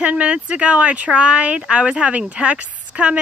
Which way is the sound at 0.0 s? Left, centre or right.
Right.